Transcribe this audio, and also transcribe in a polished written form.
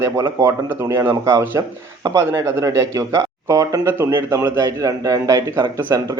അതേപോലെ കോട്ടന്റെ തുണിയാണ് നമുക്ക് ആവശ്യം. അപ്പോൾ അതിനായിട്ട് അത് റെഡിയാക്കി വെക്കുക. കോട്ടന്റെ തുണി എടുത്ത് നമ്മളിതായിട്ട് രണ്ടായിട്ട് കറക്റ്റ് സെൻറ്റർ.